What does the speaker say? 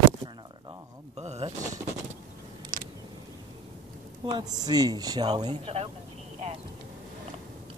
Turn out at all, but let's see, shall we?